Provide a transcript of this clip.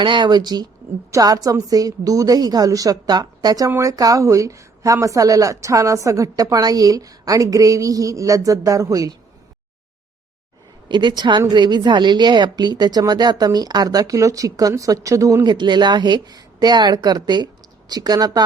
पाण्याऐवजी 4 चमचे दूधही घालू शकता. त्याच्यामुळे काय होईल, ह्या मसाल्याला छान असा घट्टपणा येईल आणि ग्रेव्ही ही लज्जतदार होईल. इथे छान ग्रेव्ही झालेली आहे आपली. त्याच्यामध्ये आता मी अर्धा किलो चिकन स्वच्छ धुवून घेतलेलं आहे, ते ॲड करते. चिकन आता.